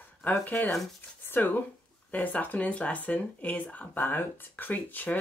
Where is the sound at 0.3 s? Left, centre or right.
Left.